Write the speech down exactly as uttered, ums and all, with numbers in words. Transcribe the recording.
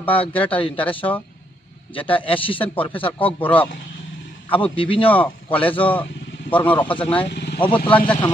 বা greater interest যেটা assistant professor Kokborok abo বিভিন্ন college borokno rohorjaknai obo twlangjak.